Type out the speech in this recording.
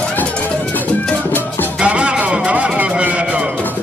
Gabanụ, gabanụ ohere.